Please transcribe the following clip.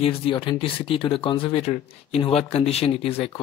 Gives the authenticity to the conservator in what condition it is acquired.